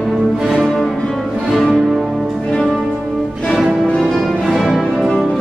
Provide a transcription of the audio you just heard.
(no speech)